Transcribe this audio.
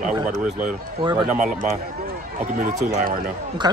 I worry about the rest later. Right now, I'm committed to 2 line right now. Okay.